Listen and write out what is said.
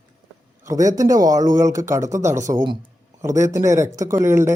ഹൃദയത്തിൻ്റെ വാൾവുകൾക്ക് കടുത്ത തടസ്സവും ഹൃദയത്തിൻ്റെ രക്തക്കുഴലുകളുടെ